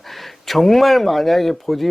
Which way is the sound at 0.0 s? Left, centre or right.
Centre.